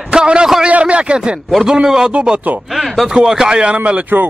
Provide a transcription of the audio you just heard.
Ka cunoo ku ciyaar miyaa keenteen? War dulmigu hadduu bato dadku waa kacayaana maa la joogo.